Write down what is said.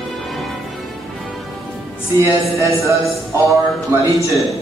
CSSSR Mariche.